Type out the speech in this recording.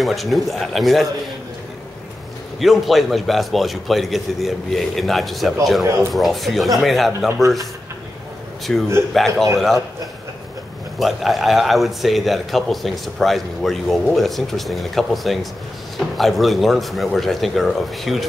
Much knew that. I mean, you don't play as much basketball as you play to get to the NBA and not just have a general overall feel. You may have numbers to back all that up, but I would say that a couple things surprised me where you go, whoa, that's interesting. And a couple things I've really learned from it, which I think are of huge